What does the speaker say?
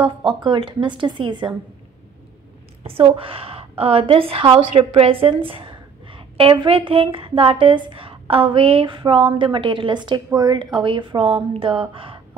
Of occult mysticism. So this house represents everything that is away from the materialistic world, away from the